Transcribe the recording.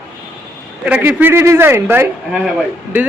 এটা কি PD design ভাই? হ্যাঁ ভাই।